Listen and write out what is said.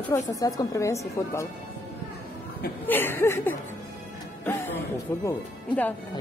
Proći na svjetskom prvenstvu u fudbalu? U fudbalu? Da.